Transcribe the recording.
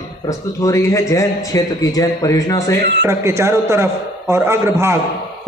प्रस्तुत हो रही है जैन क्षेत्र की जैन परियोजना से। ट्रक के चारों तरफ और अग्रभाग।